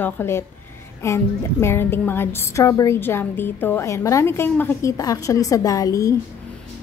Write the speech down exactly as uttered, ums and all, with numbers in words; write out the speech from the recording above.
Chocolate. And meron ding mga strawberry jam dito. Ayan, marami kayong makikita actually sa Dali.